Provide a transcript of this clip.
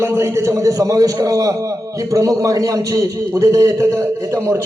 त्याच्यामध्ये समावेश करावा, ही प्रमुख मागणी आमची उद्या येत्या मोर्चा.